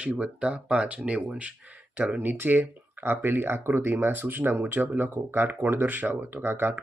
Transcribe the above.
વત્તા 5, 90 અંશ. ચાલો, નીચે આપેલી આકૃતિમાં સૂચના મુજબ લખો, કાટકોણ દર્શાવો. તો આ કાટ.